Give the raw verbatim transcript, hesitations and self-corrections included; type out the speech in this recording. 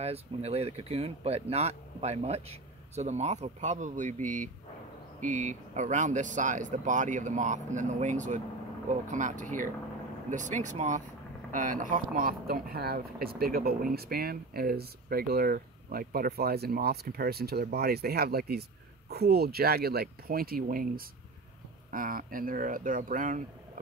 When they lay the cocoon, but not by much. So the moth will probably be, be around this size, the body of the moth, and then the wings would will come out to here. The Sphinx moth and the hawk moth don't have as big of a wingspan as regular like butterflies and moths comparison to their bodies. They have like these cool, jagged, like pointy wings, uh, and they're they're a brown.